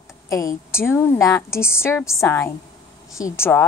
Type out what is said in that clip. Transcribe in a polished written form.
A do not disturb sign. He draws.